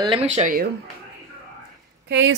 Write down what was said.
Let me show you. Okay,